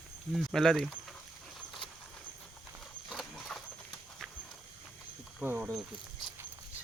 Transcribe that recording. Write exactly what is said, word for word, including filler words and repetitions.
మెల్లది.